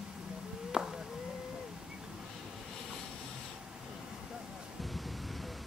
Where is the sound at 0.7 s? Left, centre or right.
Centre.